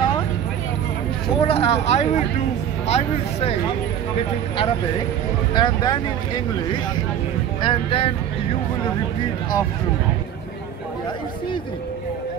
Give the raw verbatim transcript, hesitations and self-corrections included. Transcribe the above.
So uh, I will do, I will say it in Arabic and then in English, and then you will repeat after me. Yeah, it's easy.